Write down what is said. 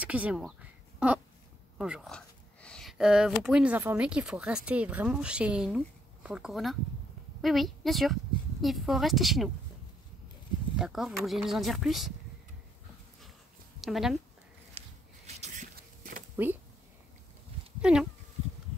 Excusez-moi. Oh, bonjour. Vous pouvez nous informer qu'il faut rester vraiment chez nous pour le corona? Oui, bien sûr. Il faut rester chez nous. D'accord, vous voulez nous en dire plus? Madame? Oui? Non, non.